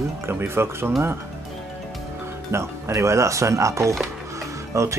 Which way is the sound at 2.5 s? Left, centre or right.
Right.